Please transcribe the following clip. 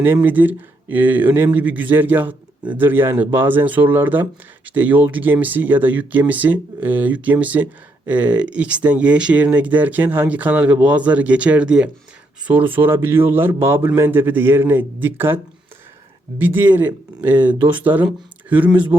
Önemlidir. Önemli bir güzergahtır yani bazen sorularda işte yolcu gemisi ya da yük gemisi X'ten Y şehrine giderken hangi kanal ve boğazları geçer diye soru sorabiliyorlar. Babülmendep'e de yerine dikkat. Bir diğeri dostlarım, Hürmüz.